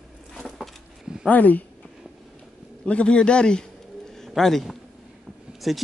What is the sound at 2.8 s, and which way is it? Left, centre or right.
Speech, left.